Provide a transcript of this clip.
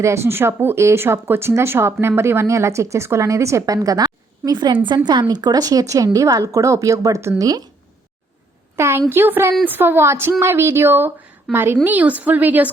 Ration shop ఏ షాప్కి వచ్చిందా, shop number ఇవన్నీ ఎలా చెక్ చేసుకోవాలనేది చెప్పాను కదా. మీ ఫ్రెండ్స్ అండ్ ఫ్యామిలీకి కూడా షేర్ చేయండి, వాళ్ళకి కూడా ఉపయోగపడుతుంది. Thank you friends for watching my video. మరిన్ని యూస్ఫుల్ వీడియోస్.